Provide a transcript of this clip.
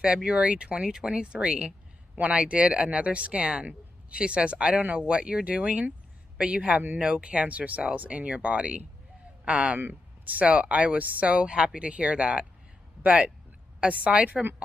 February 2023, when I did another scan, she says, I don't know what you're doing, but you have no cancer cells in your body. So I was so happy to hear that. But aside from